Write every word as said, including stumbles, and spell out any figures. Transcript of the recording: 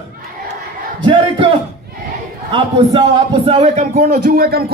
Jericho. Hapo sawa, hapo sawa, weka mkono juu, weka mkono.